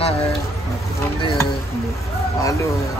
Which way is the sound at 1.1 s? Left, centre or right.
Centre.